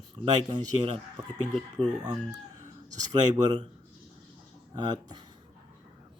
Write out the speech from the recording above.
Like and share at pakipindot po ang subscriber at.